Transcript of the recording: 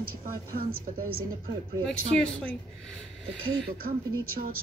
£25 for those inappropriate Like, channels. Seriously. The cable company charged.